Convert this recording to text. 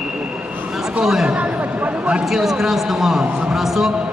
Расколы. Активность красному за бросок.